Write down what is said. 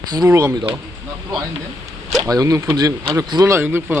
구로로 갑니다. 나 구로 아닌데? 아, 영등포인지. 아니, 구로나 영등포나.